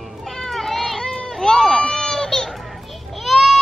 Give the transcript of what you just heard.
What?